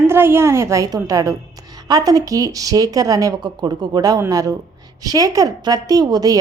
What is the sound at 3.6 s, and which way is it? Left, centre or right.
A woman's voice, right.